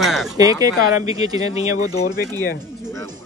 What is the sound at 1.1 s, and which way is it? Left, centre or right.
Speech, centre.